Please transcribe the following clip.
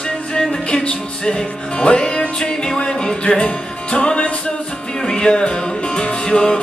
In the kitchen sink, way you treat me when you drink, tone that's so superior, we use your.